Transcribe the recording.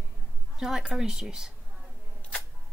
You don't like orange juice?